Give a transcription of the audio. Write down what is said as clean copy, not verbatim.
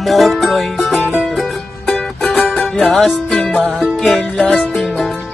Amor prohibido. Lástima, qué lástima.